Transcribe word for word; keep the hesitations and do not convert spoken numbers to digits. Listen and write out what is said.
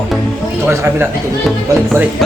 Dito kayo sa kabila. Dito, dito. Balik, balik.